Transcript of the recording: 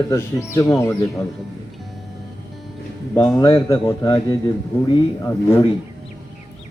একটা সিস্টেমও আমাদের ভালো থাকবে। বাংলায় একটা কথা আছে যে ভুঁড়ি আর মুড়ি।